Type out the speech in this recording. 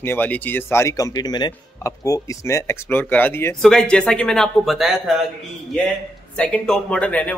वाली चीज़ें सारी कंप्लीट मैंने आपको इसमें एक्सप्लोर करा दी है। सो गाइस, जैसा कि मैंने आपको बताया था कि ये second top model रहने